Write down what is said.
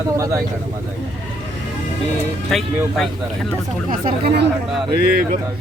माझा ऐका ना, माझा ऐका. मी एकमेव खासदार आहे. मराठा आरक्षणाचा.